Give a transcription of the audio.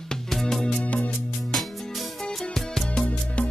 (no speech)